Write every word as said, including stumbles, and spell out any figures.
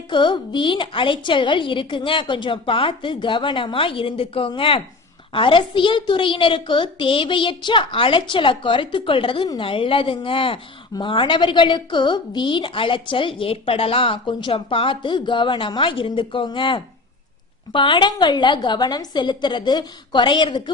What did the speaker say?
வீண் அலைச்சல்கள் இருக்குங்க. கொஞ்சம் பார்த்து கவனமா இருந்துக்கோங்க. அரசியல் துறையினருக்கு தேவையற்ற அலைச்சலை குறைத்து கொள்றது நல்லதுங்க. மாணவர்களுக்கு வீண் அலைச்சல் ஏற்படலாம். கொஞ்சம் பார்த்து கவனமா இருந்துக்கோங்க. பாடங்கள்ல கவனம் செலுத்துறது குறையறதுக்கு.